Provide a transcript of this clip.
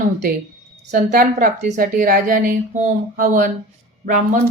नव्हते. संतानप्राप्तीसाठी राजाने होम, हवन, ब्राह्मण.